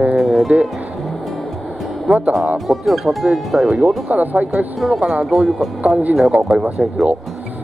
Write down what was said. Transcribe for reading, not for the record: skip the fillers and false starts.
で、またこっちの撮影自体は夜から再開するのかな、どういう感じになるか分かりませんけど。